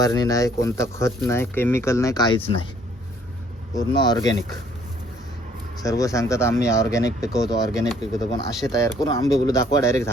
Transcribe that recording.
फवारणी नाही, कोणता खत नाही, केमिकल नाही, काहीच नाही, पूर्ण ऑर्गॅनिक. सर्व सांगतात आम्ही ऑर्गॅनिक पिकवतो, ऑर्गॅनिक पिकवतो, पण असे तयार करून आंबे बोलू दाखवा डायरेक्ट.